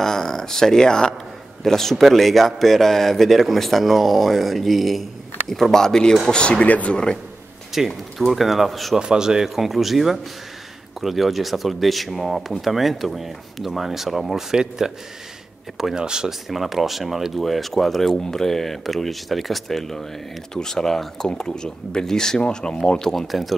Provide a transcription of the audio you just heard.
Serie A della Superlega per vedere come stanno i probabili o possibili azzurri. Sì, il tour che nella sua fase conclusiva, quello di oggi è stato il 10º appuntamento, quindi domani sarò a Molfetta e poi nella settimana prossima le due squadre umbre, Perugia e Città di Castello, e il tour sarà concluso. Bellissimo, sono molto contento.